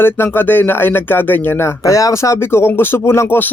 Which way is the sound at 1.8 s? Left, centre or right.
Left.